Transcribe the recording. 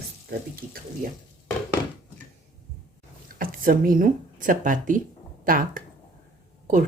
मस्तपैकी खाऊया. आजचं मेनू चपाती, ताक.